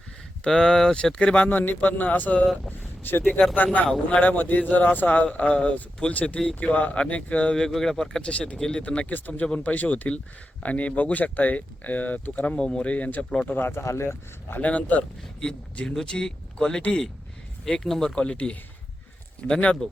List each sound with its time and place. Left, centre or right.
0.4 s speech: centre
0.9 s speech: centre
1.5 s a man's voice: left
2.6 s a sound: left
3.5 s a man's voice: left
7.5 s speech: centre
8.2 s a man's voice: left
12.5 s speech: centre
13.5 s speech: left
13.8 s speech: left
14.6 s a man's voice: left